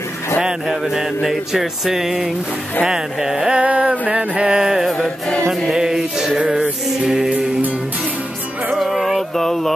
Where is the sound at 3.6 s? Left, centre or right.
Right; by 7.2 s centre.